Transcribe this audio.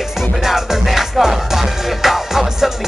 Moving out of their NASCAR. I was suddenly.